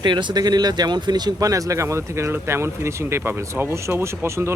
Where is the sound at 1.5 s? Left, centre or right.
Right.